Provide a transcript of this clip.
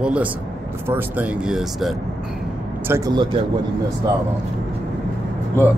Well, listen, the first thing is that take a look at what he missed out on. Look.